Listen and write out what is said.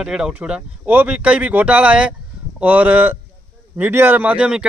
एड़ा उठ्योड़ा, वो भी कई भी घोटाला है और मीडिया रे माध्यम ही।